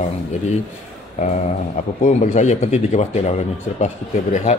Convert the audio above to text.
Jadi apa pun bagi saya yang penting tiga mata lah malam ni. Selepas kita berehat.